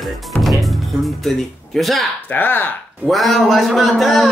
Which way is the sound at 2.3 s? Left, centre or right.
Left.